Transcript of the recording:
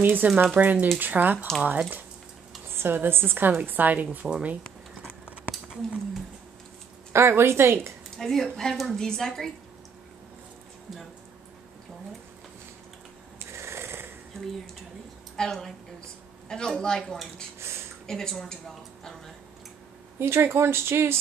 I'm using my brand new tripod, so this is kind of exciting for me. All right, what do you think? Have you had one of these, Zachary? No. Have you ever tried these? I don't like those. I don't like orange. If it's orange at all. I don't know. You drink orange juice?